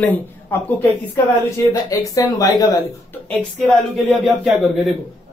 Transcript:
नहीं, आपको क्या किसका वैल्यू चाहिए था, x and Y का वैल्यू। तो x के वैल्यू के लिए अभी आप क्या करोगे, देखो।